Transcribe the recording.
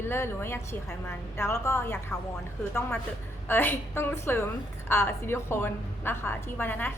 ลเลอร์หรือว่าอยากฉีดไขมัน แล้วก็อยากถาวรคือต้องมาเจอเอ้ยต้องเสริมซิลิโคนนะคะที่ Banana.